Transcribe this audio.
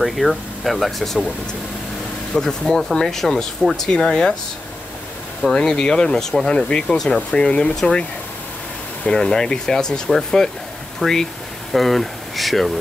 Right here at Lexus of Wilmington. Looking for more information on this 14IS or any of the other most 100 vehicles in our pre-owned inventory in our 90,000 square foot pre-owned showroom.